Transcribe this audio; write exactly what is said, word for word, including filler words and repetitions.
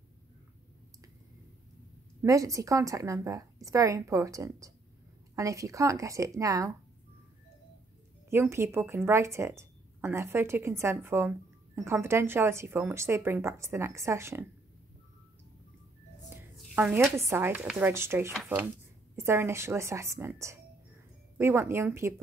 Emergency contact number is very important, and if you can't get it now, the young people can write it on their photo consent form and confidentiality form, which they bring back to the next session. On the other side of the registration form is their initial assessment. We want the young people